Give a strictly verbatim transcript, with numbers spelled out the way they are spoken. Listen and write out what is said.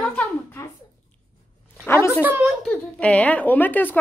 Ela tá uma casa. Ela Ah, vocês... gostou muito do É? Ô, Matheus, qual